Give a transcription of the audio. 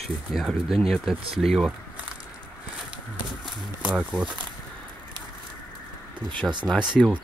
Я говорю, да нет, это слива. Вот так вот. Тут сейчас насил.